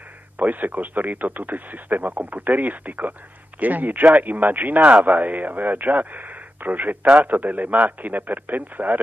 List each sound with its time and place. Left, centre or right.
0.4 s speech: right